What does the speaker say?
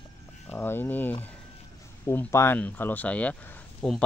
Ini umpan, kalau saya umpan.